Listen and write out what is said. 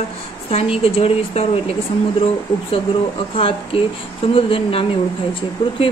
સ્થાનિક જળ વિસ્તારો એટલે કે સમુદ્રો, ઉપસાગરો, અખાત કે સમુદ્રધન નામે ઓળખાય છે. પૃથ્વી.